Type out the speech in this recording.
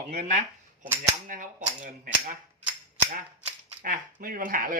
เงินนะ ผมย้ำนะครับว่าปลอกเงินเห็นไหม นะ อ่ะไม่มีปัญหาเลย